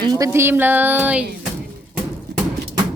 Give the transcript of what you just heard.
เป็นทีมเลย